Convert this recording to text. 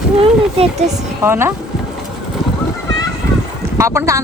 हो ना, आपण.